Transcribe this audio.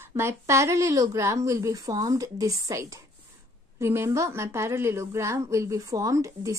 My parallelogram will be formed this side. Remember, my parallelogram will be formed this